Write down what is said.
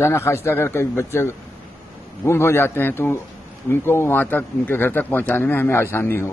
ना खास्ता अगर कभी बच्चे गुम हो जाते हैं तो उनको वहाँ तक, उनके घर तक पहुँचाने में हमें आसानी हो।